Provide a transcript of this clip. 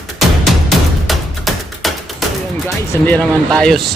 So yun guys, hindi naman tayo.